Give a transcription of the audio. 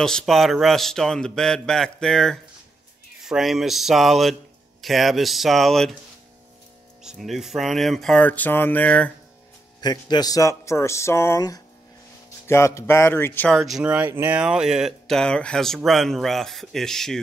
Little spot of rust on the bed back there. Frame is solid. Cab is solid. Some new front end parts on there. Picked this up for a song. Got the battery charging right now. It has a run rough issue.